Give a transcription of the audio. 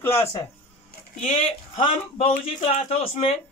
Class है। ये हम बहुजी क्लास है उसमें।